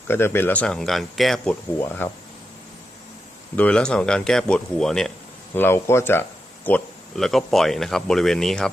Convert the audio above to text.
ก็จะเป็นลักษณะของการแก้ปวดหัวครับ โดยลักษณะของการแก้ปวดหัวเนี่ยเราก็จะกดแล้วก็ปล่อยนะครับ บริเวณนี้ครับ